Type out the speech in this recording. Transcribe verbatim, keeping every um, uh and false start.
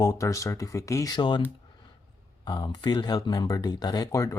Voter certification, um, PhilHealth member data record.